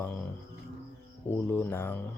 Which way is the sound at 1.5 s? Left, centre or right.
Centre.